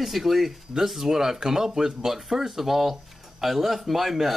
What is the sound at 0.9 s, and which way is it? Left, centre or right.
Speech, centre.